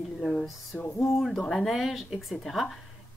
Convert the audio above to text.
se roule dans la neige, etc.